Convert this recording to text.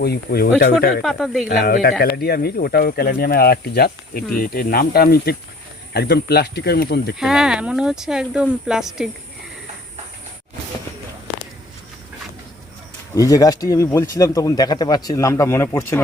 ওই ছোট পাতা দেখলাম। ওটা ক্যালাডিয়ামই, ওটাও ক্যালাডিয়ামের আর একটি জাত। এটির নামটা আমি ঠিক একদম প্লাস্টিকের মতন দেখতে। হ্যাঁ, মনে হচ্ছে একদম প্লাস্টিক। এই যে গাছটি আমি বলছিলাম তখন দেখাতে পারছি, নামটা মনে পড়ছিল।